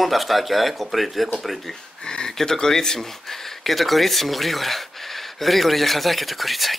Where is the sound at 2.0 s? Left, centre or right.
Centre.